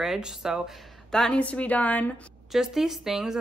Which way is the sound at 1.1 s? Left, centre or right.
Left.